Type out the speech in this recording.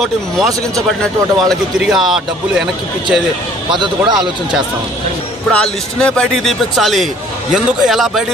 మోసగించబడినటువంటి వాళ్ళకి తిరిగి ఆ డబ్బులు వెనక్కి ఇప్పించే పద్ధతి కూడా ఆలోచన చేస్తాం. ఇప్పుడు ఆ లిస్టునే బయటికి తీపించాలి. ఎందుకు ఎలా బయటికి